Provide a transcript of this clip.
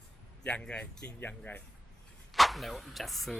ยังไงกินยังไง แล้วจะซื้อ